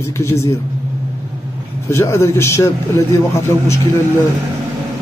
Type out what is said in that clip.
تلك الجزيرة. فجاء ذلك الشاب الذي وقعت له مشكلة.